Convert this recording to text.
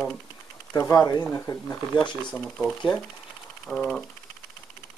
товары, находящиеся на полке.